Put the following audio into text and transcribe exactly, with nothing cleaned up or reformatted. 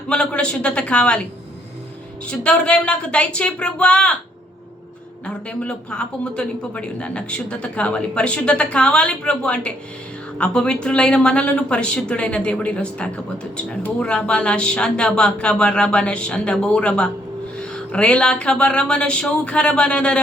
ఆత్మలో కూడా శుద్ధత కావాలి. శుద్ధ హృదయం నాకు దయచేయి ప్రభువా. నా హృదయంలో పాపముతో నింపబడి ఉన్నా, నాకు శుద్ధత కావాలి, పరిశుద్ధత కావాలి ప్రభు అంటే, అపవిత్రులైన మనలను పరిశుద్ధుడైన దేవుడు ఈరోజు తాకబోతున్నాడు. హో రాబాలా షందబా కబ రబన షంద బౌరబా రేలా కబ రమణ శౌఖరబన.